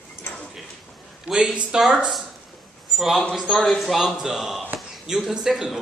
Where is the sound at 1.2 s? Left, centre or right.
Centre.